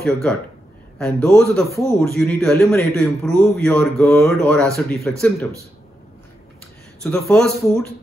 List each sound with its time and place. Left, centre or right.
0.0 s a man's voice: centre
7.0 s a man's voice: centre